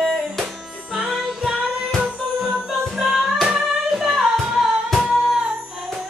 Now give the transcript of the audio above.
If I ain't got you from above, baby.